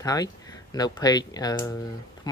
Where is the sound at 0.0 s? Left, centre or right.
Centre.